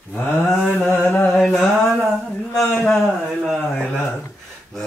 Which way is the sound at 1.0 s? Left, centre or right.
Left.